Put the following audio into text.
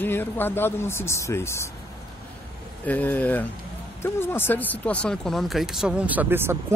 Dinheiro guardado não se desfez. Temos uma série de situação econômica aí que só vamos saber, sabe